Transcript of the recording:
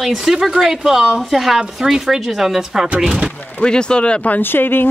Super grateful to have 3 fridges on this property. We just loaded up on shavings.